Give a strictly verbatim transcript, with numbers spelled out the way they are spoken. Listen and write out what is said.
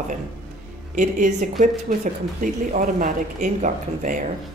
Oven. It is equipped with a completely automatic ingot conveyor.